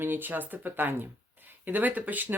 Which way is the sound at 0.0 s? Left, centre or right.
Right.